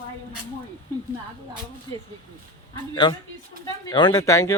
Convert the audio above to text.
నాకు అలవాటు చేసి అది వీడియో తీసుకుంటాం. ఏమండి, thank you.